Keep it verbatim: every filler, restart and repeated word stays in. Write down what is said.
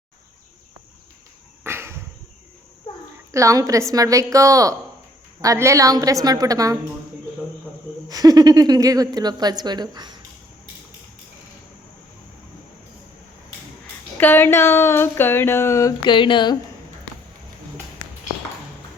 Long press ಮಾಡಬೇಕು. ಅದಲೇ long press ಮಾಡ್ಬಿಟ್ಟಮ್ಮ. ನಿಮಗೆ ಗೊತ್ತಿಲ್ವ password? Karna, Karna, Karna.